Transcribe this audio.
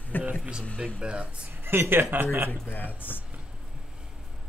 There have to be some big bats. Yeah. Very big bats.